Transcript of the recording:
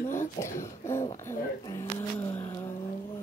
Oh, oh, oh.